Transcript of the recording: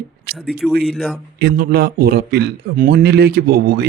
ചതിക്കുകയില്ല എന്നുള്ള ഉറപ്പിൽ മുന്നിലേക്ക് പോവുകയാണ്.